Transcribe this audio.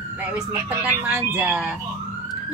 Nek wis meteng kan manja.